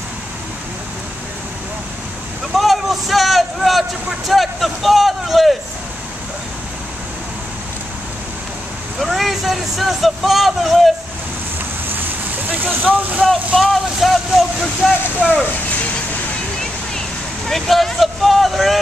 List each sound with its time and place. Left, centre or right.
2.5 s vehicle: centre
4.3 s speech: centre
9.0 s speech: centre
12.4 s speech: right
13.6 s speech: centre
14.8 s speech: centre
17.5 s speech: centre